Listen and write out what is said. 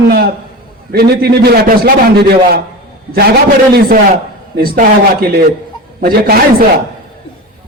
बेनी तिने बी लाटसला बांधी देवा, जागा पडेली सा, निस्ता हवा केले म्हणजे काय सा.